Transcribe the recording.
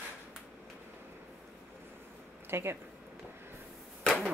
Take it.